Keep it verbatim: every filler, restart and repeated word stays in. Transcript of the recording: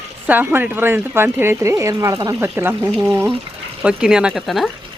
ಸಾಮಾನು ಇಟ್ಟು ಬರೋಂತಪ್ಪ ಅಂತ ಹೇಳೈತ್ರಿ. ಏನು ಮಾಡ್ತಾನ ಗೊತ್ತಿಲ್ಲ. ಹ್ಞೂ ಹ್ಞೂ ಹೊಕ್ಕಿನಿ ಅನ್ನಕತ್ತಾನ.